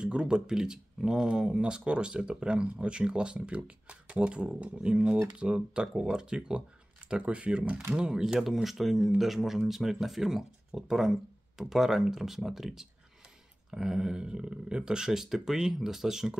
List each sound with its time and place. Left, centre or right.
0.0 s speech: right
8.2 s speech: centre